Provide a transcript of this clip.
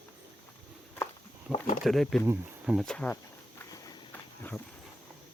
เพราะมันจะได้เป็นธรรมชาติ นะครับ